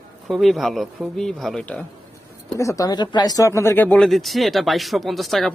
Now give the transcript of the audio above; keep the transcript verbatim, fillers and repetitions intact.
খুবই ভালো, খুবই ভালো এটা, ঠিক আছে? তো আমি এটার প্রাইসটাও আপনাদেরকে বলে দিচ্ছি, এটা বাইশশো পঞ্চাশ টাকা।